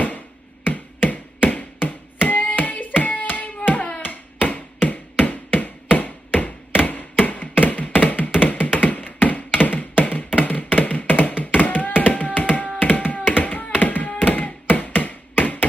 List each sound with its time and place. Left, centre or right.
0.7 s a sound: left
2.2 s hands: left
5.2 s tap: left
8.0 s music: left
9.6 s tap: left
15.0 s a sound: left